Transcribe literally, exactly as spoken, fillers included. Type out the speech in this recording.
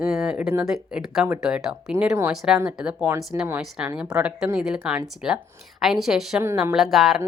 ഇടുന്നത് എടുക്കാൻ വിട്ടു കേട്ടോ. പിന്നെ ഒരു മോയ്സ്ചറാണ് ഇട്ടത്, പോൺസിൻ്റെ മോയ്സ്ചറാണ്. ഞാൻ പ്രൊഡക്റ്റൊന്നും ഇതിൽ കാണിച്ചിട്ടില്ല. അതിന് ശേഷം നമ്മൾ ഗാർണിയർ.